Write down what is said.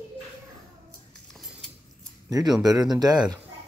You're doing better than Dad.